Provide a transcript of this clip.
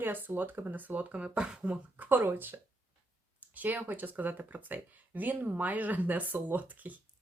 З солодкими, не солодкими парфумами. Коротше, що я хочу сказати про цей? Він майже не солодкий.